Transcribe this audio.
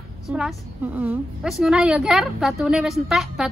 11. Heeh. Wis ngono ya, Ger, batune wis entek.